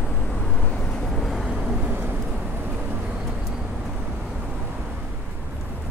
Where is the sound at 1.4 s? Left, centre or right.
Centre.